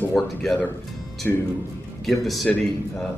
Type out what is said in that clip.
To work together to give the city